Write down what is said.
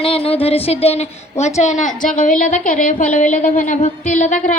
ಧರಿಸಿದ್ದೇನೆ. ವಚನ: ಜಗವಿಲ್ಲದ ಕೆರೆ, ಫಲವಿಲ್ಲದ ವನ, ಭಕ್ತಿ ಇಲ್ಲದ ಗ್ರಾಮ.